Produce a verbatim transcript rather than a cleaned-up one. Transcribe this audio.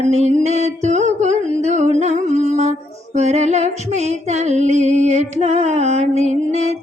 నిన్నెత్తుకుందునమ్మ, వరలక్ష్మి తల్లి ఎట్లా నిన్నె.